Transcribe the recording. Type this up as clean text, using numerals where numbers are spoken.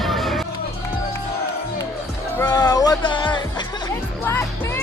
Bro, what the heck? It's Blackpink!